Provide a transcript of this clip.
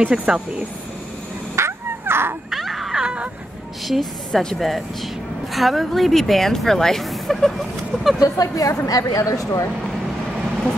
We took selfies. Ah! Ah! She's such a bitch. Probably be banned for life. Just like we are from every other store.